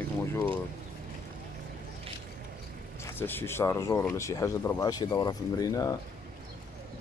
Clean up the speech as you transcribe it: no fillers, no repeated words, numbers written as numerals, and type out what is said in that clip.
موجود. تحتاج شي chargeur ولا شي حاجة، ضرب شي دوره في المرينه.